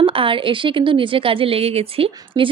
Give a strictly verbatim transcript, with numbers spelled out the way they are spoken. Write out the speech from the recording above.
আর এসে কিন্তু নিজের কাজে লেগে গেছি। নিজে।